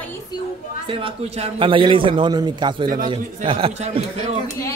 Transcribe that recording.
Se va a escuchar muy feo. Anayeli dice, no, no es mi caso. Se va a escuchar muy feo.